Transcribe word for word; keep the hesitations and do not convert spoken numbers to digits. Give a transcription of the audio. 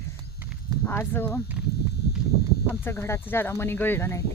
आज अं, आमचं घडाचं जादा मनी गळलं नाही.